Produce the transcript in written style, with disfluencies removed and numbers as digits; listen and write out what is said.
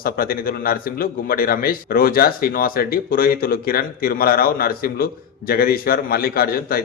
ప్రతినిధులు నరసింహులు, గుమ్మడి రమేష్, రోజా, శ్రీనివాసరెడ్డి, పురోహితులు కిరణ్, తిరుమలరావు, నరసింహులు, జగదీశ్వర్, మల్లికార్జున్.